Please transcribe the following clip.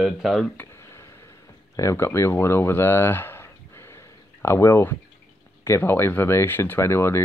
Tank. I've got my other one over there. I will give out information to anyone.